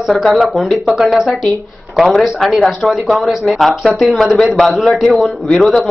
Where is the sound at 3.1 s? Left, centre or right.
Centre.